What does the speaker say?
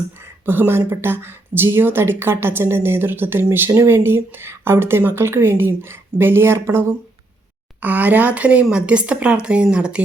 ബഹുമാനപ്പെട്ട ജിയോ തടിക്കാട്ടച്ചന്റെ നേതൃത്വത്തിൽ മിഷനു വേണ്ടിയും അവിടുത്തെ മക്കൾക്ക് വേണ്ടിയും ബലിയർപ്പണവും ആരാധനയും മധ്യസ്ഥ പ്രാർത്ഥനയും നടത്തി.